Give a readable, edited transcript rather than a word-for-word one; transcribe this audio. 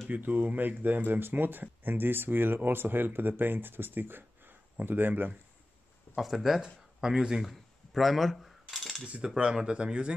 You to make the emblem smooth, and this will also help the paint to stick onto the emblem. After that, I'm using primer. This is the primer that I'm using.